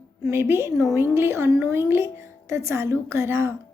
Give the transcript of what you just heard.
May be knowingly, unknowingly, तर चालू करा.